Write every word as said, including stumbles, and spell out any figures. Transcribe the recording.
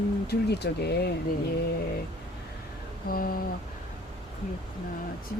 줄기 쪽에. 네. 예. 어, 그렇구나. 지금.